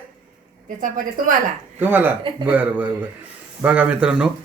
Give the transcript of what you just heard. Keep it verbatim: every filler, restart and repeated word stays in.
त्या चपात्या तुम्हाला. तुम्हाला. बरं बरं बरं. बघा मित्रांनो.